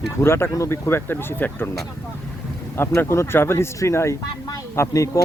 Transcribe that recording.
ঘোরাটা কোনো খুব একটা বেশি ফ্যাক্টর না। আপনার কোনো ট্রাভেল হিস্ট্রি নাই, আপনি কম।